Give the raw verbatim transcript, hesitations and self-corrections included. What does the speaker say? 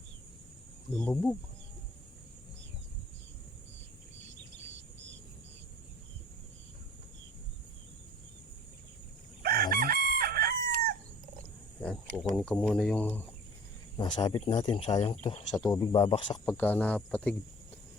Lumubog. Ayan. Yan, kukunin ko muna yung nasabit natin. Sayang to. Sa tubig babaksak pagka napatig.